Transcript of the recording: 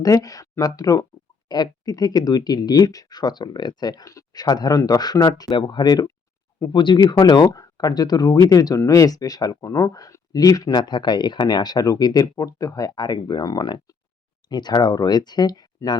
মাত্র একটি থেকে দুইটি লিফট সচল রয়েছে। সাধারণ দর্শনার্থী ব্যবহারের উপযোগী হলেও কার্যত রোগীদের জন্য স্পেশাল কোনো লিফট না থাকায় এখানে আসা রোগীদের পড়তে হয় আরেক বিড়ম্বনায়। এছাড়াও রয়েছে নানা।